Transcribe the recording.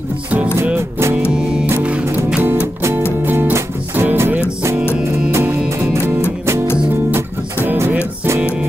So serene, so it seems, so it seems.